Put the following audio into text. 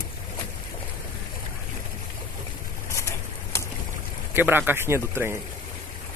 Quebrar a caixinha do trem aí.